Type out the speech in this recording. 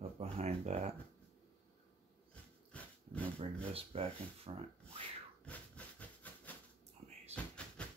Up behind that. And we'll bring this back in front. Whew. Amazing.